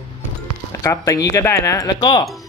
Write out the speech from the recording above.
นะครับแต่งี้ก็ได้นะ แล้วก็